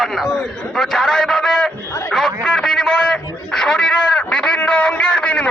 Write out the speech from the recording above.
না। তো যারা এভাবে রক্তের বিনিময়ে, শরীরের বিভিন্ন অঙ্গের বিনিময়ে।